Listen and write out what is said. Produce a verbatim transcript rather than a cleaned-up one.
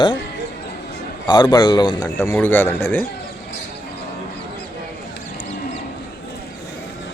ఆరు బళ్ళలో ఉందంట, మూడు కాదంట ఇది.